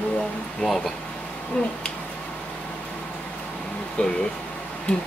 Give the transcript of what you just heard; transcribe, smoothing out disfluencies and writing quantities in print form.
Buang. Mau apa? Mie. Serius?